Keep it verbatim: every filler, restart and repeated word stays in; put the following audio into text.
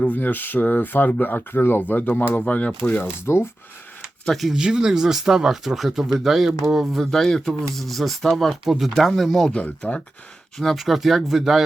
Również e, farby akrylowe do malowania pojazdów. W takich dziwnych zestawach trochę to wydaje, bo wydaje to w zestawach pod dany model, tak? Czy na przykład jak wydaje.